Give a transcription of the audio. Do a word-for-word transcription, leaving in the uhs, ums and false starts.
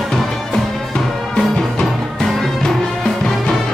(no speech)